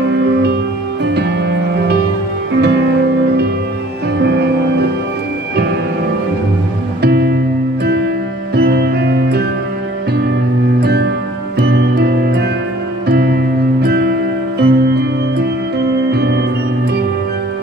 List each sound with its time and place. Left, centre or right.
1.0 s music: right
2.6 s music: right
4.2 s music: right
7.0 s music: right
8.5 s music: right
10.8 s music: right
13.7 s music: right